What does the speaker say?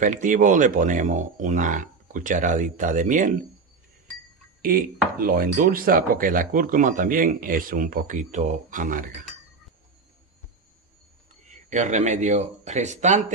Fertivo le ponemos una cucharadita de miel y lo endulza porque la cúrcuma también es un poquito amarga. El remedio restante.